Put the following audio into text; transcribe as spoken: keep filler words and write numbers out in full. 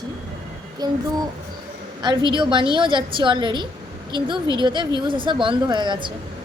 কিন্তু আর ভিডিও বানিয়েও যাচ্ছি অলরেডি, কিন্তু ভিডিওতে ভিউজ আসা বন্ধ হয়ে গেছে।